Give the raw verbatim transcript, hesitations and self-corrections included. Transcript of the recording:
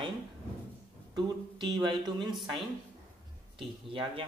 Two t by two mean sine t, ये आ गया।